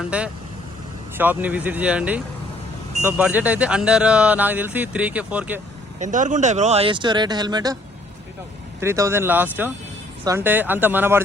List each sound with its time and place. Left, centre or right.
0.0 s speech: centre
6.0 s speech: right
8.8 s speech: centre